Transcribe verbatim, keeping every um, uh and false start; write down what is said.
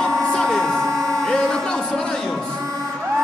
González. El aplauso para ellos.